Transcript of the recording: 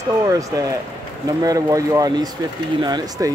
Stores that no matter where you are in these 50 United States.